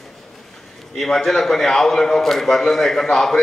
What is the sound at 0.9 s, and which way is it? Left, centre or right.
A man's voice, centre.